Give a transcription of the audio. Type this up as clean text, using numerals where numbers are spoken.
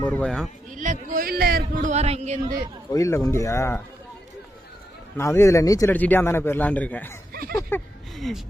ரூபாயா? இல்ல, கோயில்ல இறக்கி விடுவாராம் இங்கேருந்து. கோயிலில் கொண்டியா? நான் வந்து இதில் நீச்சல் அடிச்சுட்டே தானே போயிடலான்னு இருக்கேன்.